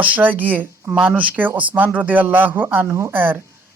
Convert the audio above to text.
বসরায় গিয়ে মানুষকে ওসমান রদিয়াল্লাহু আনহু এর